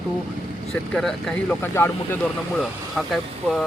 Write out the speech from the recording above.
शेतकऱ्या काही लोकांच्या आडमुठ्या धोरणामुळं हा काय.